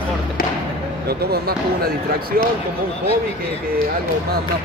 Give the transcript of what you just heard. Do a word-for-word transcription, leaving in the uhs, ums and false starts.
Lo toman más como una distracción, como un hobby, que, que algo más, más.